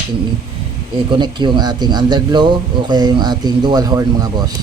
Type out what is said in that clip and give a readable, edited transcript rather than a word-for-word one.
I-connect yung ating underglow o kaya yung ating dual horn mga boss.